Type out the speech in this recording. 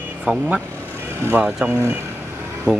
Phóng mắt vào trong vùng.